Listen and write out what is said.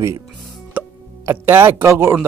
तो अटैक।